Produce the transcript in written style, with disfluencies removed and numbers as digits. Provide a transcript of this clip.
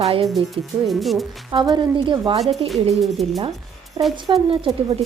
ಕಾಯಬೇಕಿತ್ತು ಎಂದು ಅವರೊಂದಿಗೆ ವಾದಕ್ಕೆ ಇಳಿಯುವುದಿಲ್ಲ. ಪ್ರಜ್ವಲ್ನ ಚಟುವಟಿಕೆ.